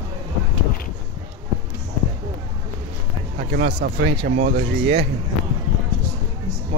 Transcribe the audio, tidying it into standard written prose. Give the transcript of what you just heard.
Aqui à nossa frente é Moda GR.